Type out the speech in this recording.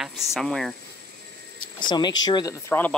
Somewhere. So make sure that the throttle